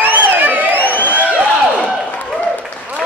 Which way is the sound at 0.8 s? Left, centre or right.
Left.